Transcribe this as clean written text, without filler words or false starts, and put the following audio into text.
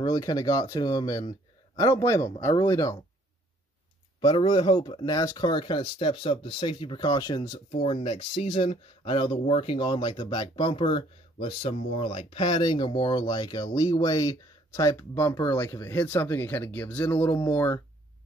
Really kind of got to him, and I don't blame him. I really don't. But I really hope NASCAR kind of steps up the safety precautions for next season. I know they're working on like the back bumper with some more like padding or more like a leeway type bumper. Like if it hits something, it kind of gives in a little more.